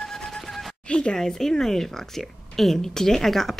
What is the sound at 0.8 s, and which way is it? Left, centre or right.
Speech, centre.